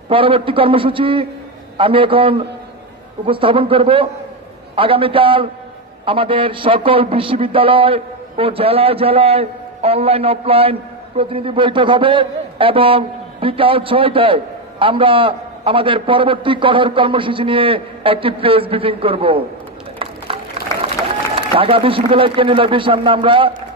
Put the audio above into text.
পরবর্তী কর্মসূচি আমি এখন উপস্থাপন করব। আগামীকাল আমাদের সকল বিশ্ববিদ্যালয় ও জেলায় জেলায় অনলাইন অফলাইন প্রতিনিধি বৈঠক হবে এবং বিকাল 6টায় আমরা আমাদের পরবর্তী কঠোর কর্মসূচি নিয়ে একটি প্রেস ব্রিফিং করব। ঢাকা বিশ্ববিদ্যালয় কেন্দ্রীয় লাইব্রেরির সামনে আমরা।